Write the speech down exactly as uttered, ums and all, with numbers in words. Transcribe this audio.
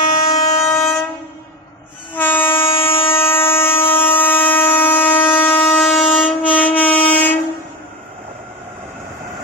(no speech)